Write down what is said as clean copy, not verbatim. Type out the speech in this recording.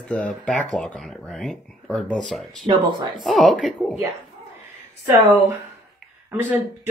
The backlock on it, right? Or both sides? No, both sides. Oh, okay, cool. Yeah. So I'm just gonna do